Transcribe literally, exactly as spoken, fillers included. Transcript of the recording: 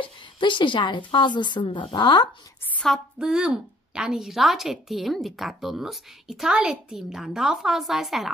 Dış ticaret fazlasında da sattığım, yani ihraç ettiğim, dikkatli olunuz, ithal ettiğimden daha fazlaysa, yani